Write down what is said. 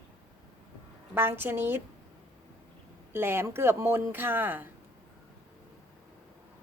บางชนิด แหลมเกือบมนค่ะ